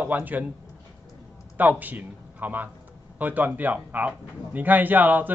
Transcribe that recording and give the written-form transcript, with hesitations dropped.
完全到平，好吗？会断掉。好，你看一下咯，这。